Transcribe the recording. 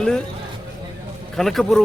Kanakapura.